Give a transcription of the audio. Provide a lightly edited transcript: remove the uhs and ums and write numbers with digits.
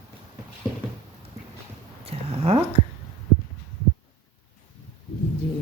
Так.